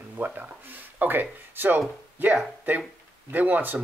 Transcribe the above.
whatnot. Okay, so yeah, they want some.